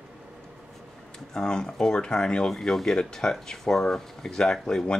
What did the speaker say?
Over time, you'll get a touch for exactly when